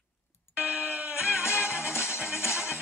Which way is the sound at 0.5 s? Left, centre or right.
Right.